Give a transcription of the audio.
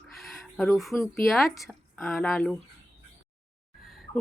রসুন, পেঁয়াজ আর আলু।